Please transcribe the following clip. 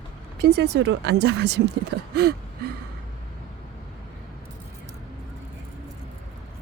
핀셋으로 안 잡아집니다.